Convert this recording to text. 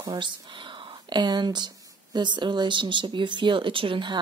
Course. And this relationship, you feel it shouldn't happen.